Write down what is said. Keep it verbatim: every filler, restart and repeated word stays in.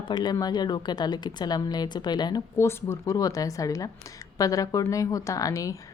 पडल्या माझ्या डोक्यात आलं की चला म्हणलं याचं पहिलं आहे ना कोस भरपूर होता या साडीला, पदराकोड नाही होता आणि.